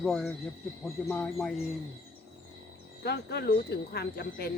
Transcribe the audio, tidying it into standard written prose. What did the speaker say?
บ่อยๆเดี๋ยวผลจะมาเอง ก็รู้ถึงความจำเป็น